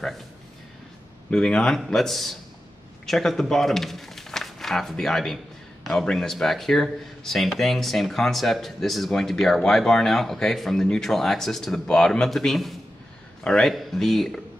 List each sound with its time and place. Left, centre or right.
1.3 s a man's voice: centre